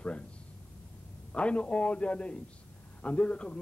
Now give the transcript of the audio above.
Friends. I know all their names, and they recognize.